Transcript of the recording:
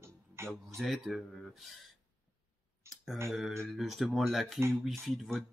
là où vous êtes, justement la clé Wi-Fi de votre